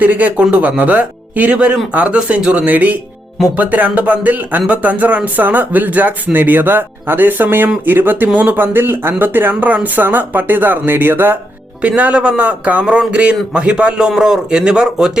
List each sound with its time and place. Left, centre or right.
0.0 s speech: right
11.8 s speech: right